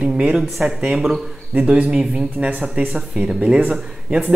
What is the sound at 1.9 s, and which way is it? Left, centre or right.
Speech, centre.